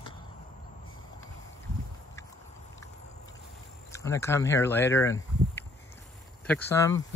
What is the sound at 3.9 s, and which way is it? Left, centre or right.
Speech, centre.